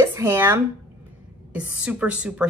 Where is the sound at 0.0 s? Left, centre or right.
Centre.